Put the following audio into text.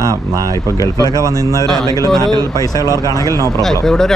ഇപ്പോൾ ഗൾഫിലൊക്കെ വന്ന് നിന്നവർ അല്ലെങ്കിൽ നാട്ടിൽ പൈസ ഉള്ളവർക്കാണെങ്കിൽ നോ പ്രോബ്ലം. ഇപ്പോൾ ഇവിടെ ഒരു